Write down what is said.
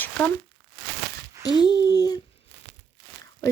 І.